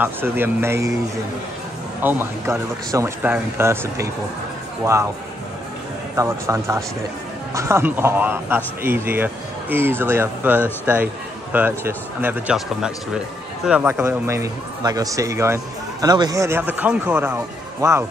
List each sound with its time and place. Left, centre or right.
0.0 s speech: centre
2.0 s speech: centre
6.1 s speech: centre